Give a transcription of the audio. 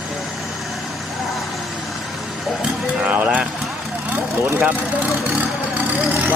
เอาละ ลุ้นครับ